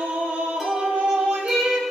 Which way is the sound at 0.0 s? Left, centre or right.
Centre.